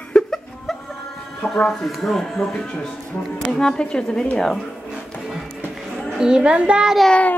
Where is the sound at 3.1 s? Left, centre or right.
Left.